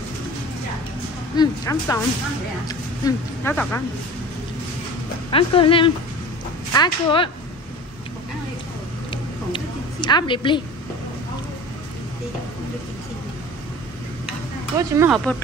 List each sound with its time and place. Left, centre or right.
1.3 s speech: centre
5.3 s speech: centre
9.1 s a sound: centre
14.8 s speech: centre